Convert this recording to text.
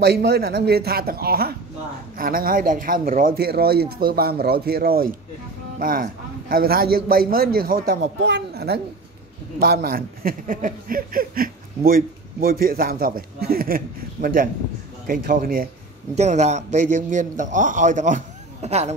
30000 អាហ្នឹងវាថាទាំងអស់អាហ្នឹងហើយដែលហៅ100% យើងធ្វើបាន100% បាទ។ ហើយបើថាយើង30000 យើងហូតតែ1000 អាហ្នឹងបានប៉ុន្មាន 1ភាគ30ឯង មិនចឹងឃើញខុសគ្នា។ អញ្ចឹងថាពេលយើងមានទាំងអស់ឲ្យទាំងអស់អាហ្នឹង។